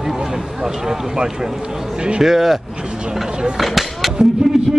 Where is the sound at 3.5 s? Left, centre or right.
Centre.